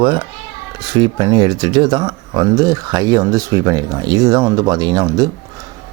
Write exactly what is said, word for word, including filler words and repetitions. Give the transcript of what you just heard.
Sweep பண்ணி எடுத்துகிட்டு தான் வந்து ஹையை வந்து ஸ்வீப் பண்ணியிருக்கான். இதுதான் வந்து பார்த்திங்கன்னா வந்து.